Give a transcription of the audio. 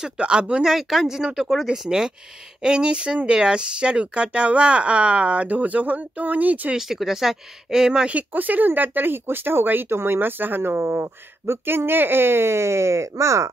ちょっと危ない感じのところですね。に住んでらっしゃる方は、どうぞ本当に注意してください。まあ、引っ越せるんだったら引っ越した方がいいと思います。物件ね、まあ、